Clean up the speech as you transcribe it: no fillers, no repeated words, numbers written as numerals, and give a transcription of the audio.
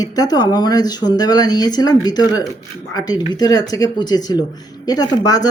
মিথ্যা তো আমার মনে হয় যে সন্ধ্যাবেলা নিয়েছিলাম, ভিতর আটির ভিতরে হচ্ছে গিয়ে পচেছিল। এটা তো বাজার।